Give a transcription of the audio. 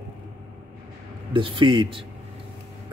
The feet.